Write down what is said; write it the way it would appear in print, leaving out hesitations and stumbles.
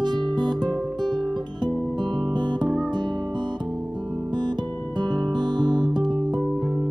(no speech)